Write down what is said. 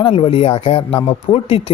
Channel வழியாக நம்ம போட்டித்.